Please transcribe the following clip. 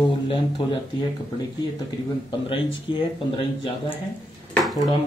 Length हो जाती है कपड़े की, ये तकरीबन 15 इंच की है, 15 इंच ज़्यादा है। थोड़ा हम।